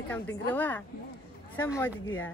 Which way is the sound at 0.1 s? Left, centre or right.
Centre.